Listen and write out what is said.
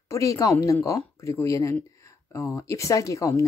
뿌리가 없는 거, 그리고 얘는 잎사귀가 없는.